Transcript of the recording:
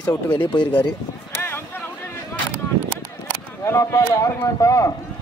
விட்டு வெளியே போயிருக்காரு.